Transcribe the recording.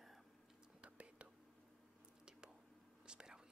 Un tappeto, tipo speravo di.